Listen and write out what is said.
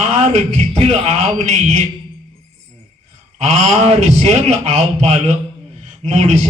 6 గిద్దెలు ఆవు నెయ్యి, 6 సేర్లు ఆవు పాలు, 3.